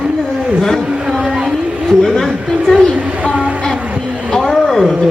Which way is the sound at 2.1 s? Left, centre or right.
Centre.